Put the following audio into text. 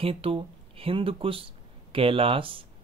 तो हिंदकुश, कैलाश,